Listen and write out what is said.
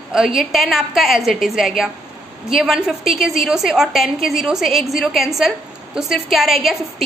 ये 10 आपका as it is रह गया। ये 150 के ज़ीरो से और 10 के ज़ीरो से एक ज़ीरो कैंसिल, तो सिर्फ क्या रह गया? 50।